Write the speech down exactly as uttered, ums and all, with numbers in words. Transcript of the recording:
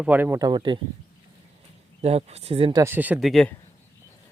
পরে মোটামুটি যাই হোক, সিজনটা শেষের দিকে।